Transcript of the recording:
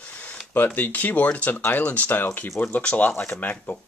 But the keyboard, it's an island style keyboard, looks a lot like a MacBook.